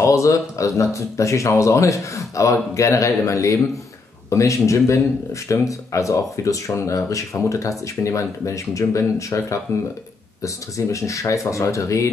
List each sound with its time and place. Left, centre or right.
0.0 s speech: left